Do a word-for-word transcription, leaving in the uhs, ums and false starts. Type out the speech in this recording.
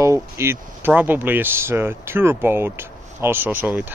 It probably is uh, turboed also, so it.